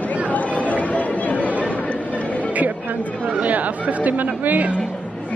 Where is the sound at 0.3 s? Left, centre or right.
Left.